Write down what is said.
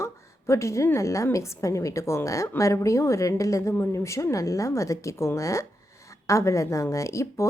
போட்டுட்டு நல்லா மிக்ஸ் பண்ணி விட்டுக்கோங்க. மறுபடியும் ஒரு 2லேருந்து 3 நிமிஷம் நல்லா வதக்கிக்கோங்க. அவ்வளோதாங்க. இப்போது